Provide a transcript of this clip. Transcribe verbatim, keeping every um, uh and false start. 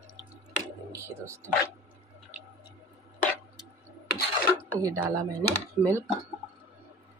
देखिए दोस्तों, ये डाला मैंने मिल्क।